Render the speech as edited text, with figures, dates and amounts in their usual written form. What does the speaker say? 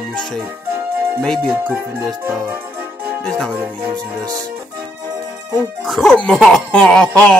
U shape may be a good thing this, but it's not really gonna be using this. Oh, come on!